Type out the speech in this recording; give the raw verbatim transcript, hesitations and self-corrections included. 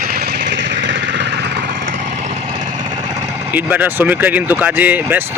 ইটভাটার শ্রমিকরা কিন্তু কাজে ব্যস্ত।